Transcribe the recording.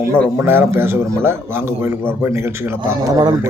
இன்னும் ரொம்ப நேரம் பேச விரும்பலை. வாங்க கோயிலுக்குள்ளார போய் நிகழ்ச்சிகளை பார்க்கலாம்.